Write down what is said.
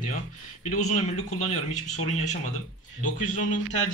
Diyor. Bir de uzun ömürlü kullanıyorum. Hiçbir sorun yaşamadım. 910'u tercih